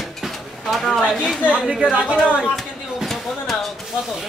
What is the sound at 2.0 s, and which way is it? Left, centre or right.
Speech, right.